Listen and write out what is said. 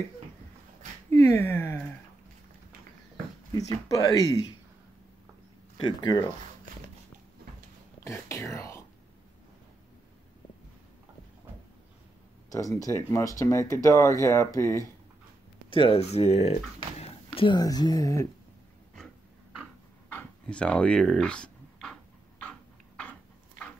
Yeah. He's your buddy. Good girl. Good girl. Doesn't take much to make a dog happy. Does it? Does it? He's all ears.